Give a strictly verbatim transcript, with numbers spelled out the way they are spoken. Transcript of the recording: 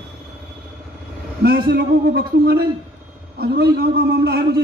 मैं ऐसे लोगों को बख्शूंगा नहीं। अजरोई गांव का मामला है, मुझे।